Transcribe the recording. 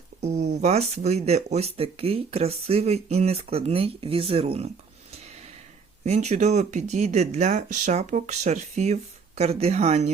У вас вийде ось такий красивий і нескладний візерунок. Він чудово підійде для шапок, шарфів, кардиганів.